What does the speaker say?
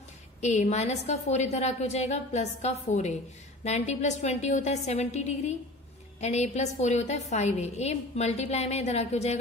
ए minus का 4 इधर आके हो जाएगा प्लस का 4a, 90 plus 20 होता है 70 degree and a plus 4a होता है 5a, a multiply में इधर आके हो जाएगा।